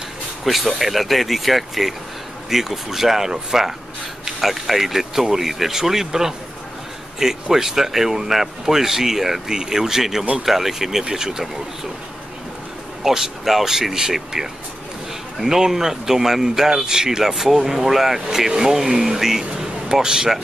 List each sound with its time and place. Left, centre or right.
0.5 s speech: centre
13.0 s speech: centre